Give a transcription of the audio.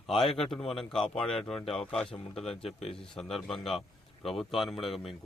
ఆయకట్టును మనం కాపాడేటువంటి అవకాశం ఉంటుందని చెప్పేసి సందర్భంగా ప్రభుత్వాన్ని కూడా మేము.